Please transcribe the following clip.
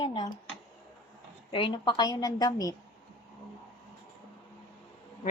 Yan ah. Terno pa kayo ng damit.